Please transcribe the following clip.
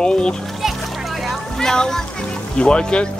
Cold? No. You like it?